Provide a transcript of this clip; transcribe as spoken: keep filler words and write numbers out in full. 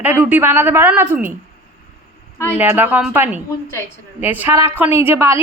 একটা রুটি বানাতে পারো না তুমি? লেদা কোম্পানি। মন চাইছে না। সারাক্ষণ এই যে বালি।